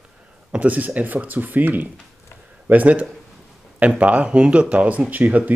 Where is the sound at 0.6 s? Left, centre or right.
Right.